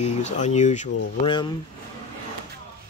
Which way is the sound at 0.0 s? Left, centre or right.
Left.